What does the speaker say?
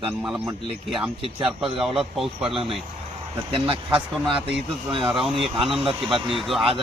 आणि मला म्हटले की आमचे 4-5 गावालाच पाऊस पडला नाही, तर त्यांना खास करून आता इथंच राहून एक आनंदाची बातमी देतो आज.